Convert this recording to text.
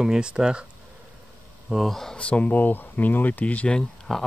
Miestach som bol minulý týždeň a